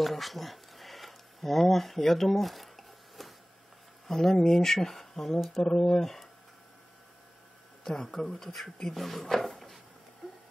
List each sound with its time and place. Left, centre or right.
0.0 s a sound: centre
4.1 s speech: centre
7.8 s speech: centre